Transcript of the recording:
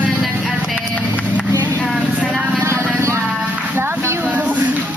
Na nag-attend. Salamat talaga. Love you. Tapos,